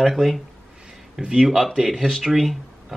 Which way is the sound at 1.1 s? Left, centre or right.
Centre.